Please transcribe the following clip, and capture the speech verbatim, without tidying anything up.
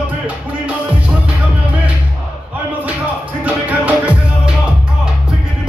B. Und niemand, ich rap Kamehameha. Ein Massaker, hinter mir kein Rocker, kein Araber. Ah, ficke die.